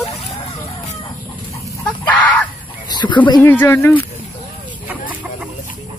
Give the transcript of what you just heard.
Suka maingay dyan, no?